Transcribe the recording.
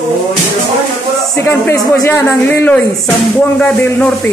Second place po siya ng Liloy, Zamboanga del Norte.